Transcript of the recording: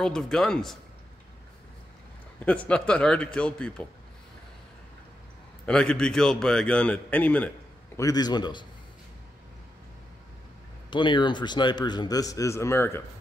World of guns. It's not that hard to kill people. And I could be killed by a gun at any minute. Look at these windows. Plenty of room for snipers, and this is America.